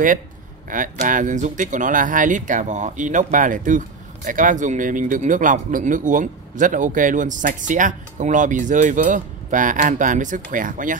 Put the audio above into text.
Hết. Đấy, và dung tích của nó là 2 lít cả vỏ inox 304. Đấy, các bác dùng để mình đựng nước lọc, đựng nước uống rất là ok luôn, sạch sẽ, không lo bị rơi vỡ và an toàn với sức khỏe quá nhá.